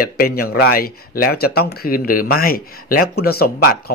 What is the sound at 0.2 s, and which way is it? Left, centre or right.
Speech, left.